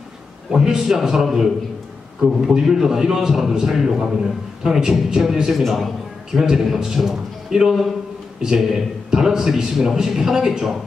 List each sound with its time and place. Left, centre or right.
0.5 s a man's voice: centre
2.5 s a man's voice: centre